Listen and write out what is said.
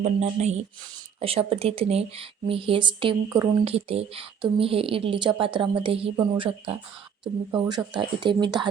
बनणार नाही. अशा पद्धतीने मी हे स्टीम करून घेते. तुम्ही हे इडलीच्या पात्रामध्येही बनवू शकता. तुम्ही पाहू शकता, इथे मी 10.